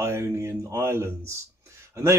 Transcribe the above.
Ionian Islands. And they